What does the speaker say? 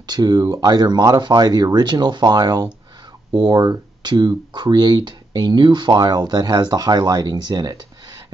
to either modify the original file or to create a new file that has the highlightings in it.